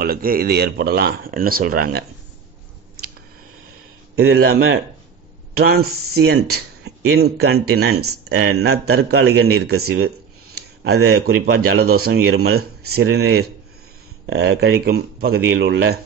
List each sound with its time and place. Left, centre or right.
0.0 s speech: right
4.1 s speech: right